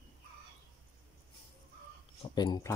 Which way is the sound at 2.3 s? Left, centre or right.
Centre.